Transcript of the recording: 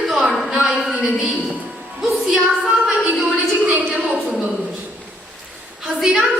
Doğan laikliğine değil, bu siyasal ve ideolojik denkleme oturmalıdır. Haziran.